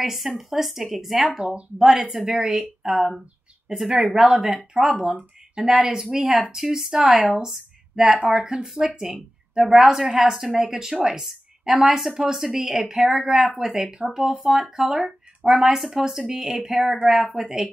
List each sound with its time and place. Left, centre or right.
0.0 s a woman's voice: centre
4.3 s speech: centre
10.0 s speech: centre